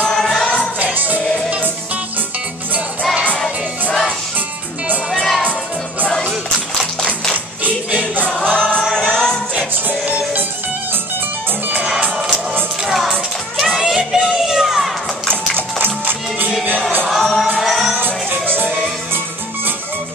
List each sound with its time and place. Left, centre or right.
0.1 s music: centre
0.9 s music: right
5.1 s music: centre
8.3 s choir: centre
8.9 s music: centre
9.8 s music: right
12.8 s music: centre
15.5 s music: right
17.1 s music: centre
17.9 s music: right